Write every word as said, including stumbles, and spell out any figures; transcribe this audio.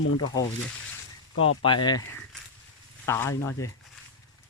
Mong cho hồ vậy có bài tả thì nó chứ.